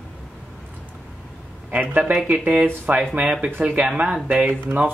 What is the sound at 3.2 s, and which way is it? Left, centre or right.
Speech, centre.